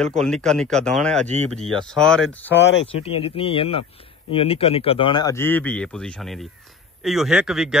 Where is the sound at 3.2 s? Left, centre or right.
Centre.